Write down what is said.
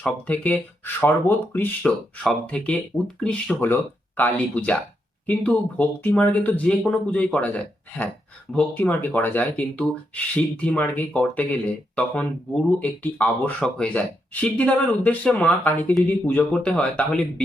সব থেকে সর্বোৎকৃষ্ট, সব থেকে উৎকৃষ্ট হলো কালী পূজা। কিন্তু ভক্তি মার্গে তো যে কোনো পুজোই করা যায়। হ্যাঁ, ভক্তি মার্গে করা যায়, কিন্তু সিদ্ধি মার্গে করতে গেলে তখন গুরু একটি আবশ্যক হয়ে যায়। সিদ্ধি লাভের উদ্দেশ্যে মা কালীকে যদি পুজো করতে হয় তাহলে